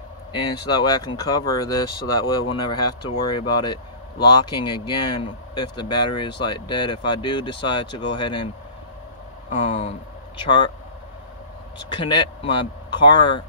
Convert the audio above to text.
And so that way I can cover this, so that way we'll never have to worry about it locking again if the battery is like dead. If I do decide to go ahead and connect my car